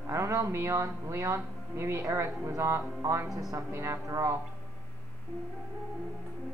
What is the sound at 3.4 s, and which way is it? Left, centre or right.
Speech, right.